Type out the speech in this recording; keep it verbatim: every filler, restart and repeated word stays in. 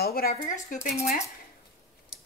Whatever you're scooping with.